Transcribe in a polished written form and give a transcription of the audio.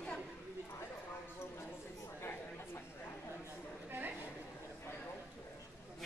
Finish.